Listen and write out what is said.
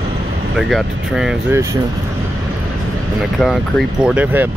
They got the transition and the concrete pour. They've had